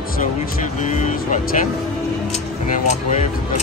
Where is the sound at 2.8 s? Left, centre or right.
Left.